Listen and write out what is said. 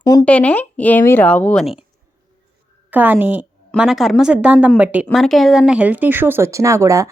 ఉంటేనే ఏమీ రావు అని. కానీ మన కర్మ సిద్ధాంతం బట్టి మనకి ఏదన్నా హెల్త్ ఇష్యూస్ వచ్చినా కూడా.